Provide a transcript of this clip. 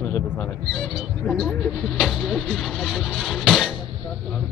Żeby znaleźć.